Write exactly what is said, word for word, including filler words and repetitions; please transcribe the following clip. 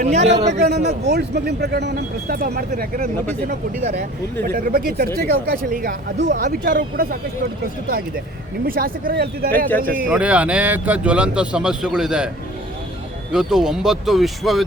ಅನ್ಯಾಯ ಪ್ರಕರಣನ, gold smuggling ಪ್ರಕರಣವನ್ನ ಪ್ರಸ್ತಾಪ ಮಾಡ್ತಾರೆ. ಯಾಕಂದ್ರೆ ನೋಟಿಸ್ ಏನೋ ಕೊಟ್ಟಿದ್ದಾರೆ, ಬಟ್ ಅದ್ರ ಬಗ್ಗೆ ಚರ್ಚೆಗೆ ಅವಕಾಶ ಇಲ್ಲ. ಈಗ ಅದು ಆ ವಿಚಾರವೂ ಕೂಡ ಸಾಕಷ್ಟು ದೊಡ್ಡ ಪ್ರಸ್ತುತ ಆಗಿದೆ. ನಿಮ್ಮ ಶಾಸಕರೇ ಹೇಳ್ತಿದ್ದಾರೆ ಅದರಲ್ಲಿ. ನೋಡಿ, ಅನೇಕ ಜ್ವಲಂತ ಸಮಸ್ಯೆಗಳಿದೆ. ಇವತ್ತು ಒಂಬತ್ತು ವಿಶ್ವವಿದ್ಯಾಲಯ.